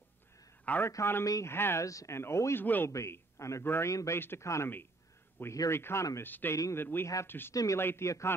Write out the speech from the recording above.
Our economy has and always will be an agrarian-based economy. We hear economists stating that we have to stimulate the economy.